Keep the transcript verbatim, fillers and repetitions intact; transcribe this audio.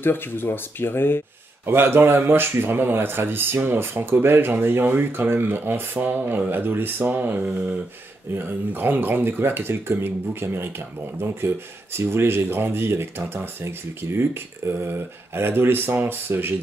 Auteurs qui vous ont inspiré? Oh bah, dans la, moi, je suis vraiment dans la tradition franco-belge, en ayant eu quand même enfant, euh, adolescent, euh, une grande, grande découverte qui était le comic book américain. Bon, donc, euh, si vous voulez, j'ai grandi avec Tintin, Astérix, Lucky Luke. Euh, à l'adolescence, j'ai